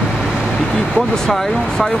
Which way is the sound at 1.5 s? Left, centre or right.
Centre.